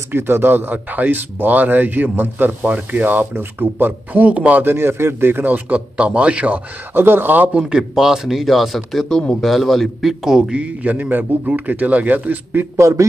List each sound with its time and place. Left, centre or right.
0.1 s a man's voice: right
4.6 s a man's voice: right
6.9 s a man's voice: right
7.5 s a man's voice: centre; by 12.6 s right
12.7 s a man's voice: right